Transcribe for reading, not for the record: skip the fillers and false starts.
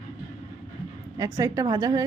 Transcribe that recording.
এক সাইডটা ভাজা হয়ে।